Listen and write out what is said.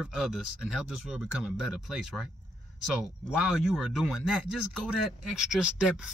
Others and help this world become a better place, right? So while you are doing that, just go that extra step.